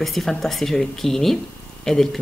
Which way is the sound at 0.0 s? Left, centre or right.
Centre.